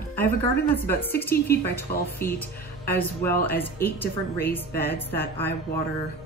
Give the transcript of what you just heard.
I have a garden that's about 16 feet by 12 feet, as well as 8 different raised beds that I water.